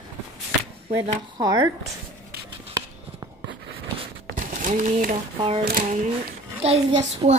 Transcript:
With a heart. I need a heart on it. Guys, guess what?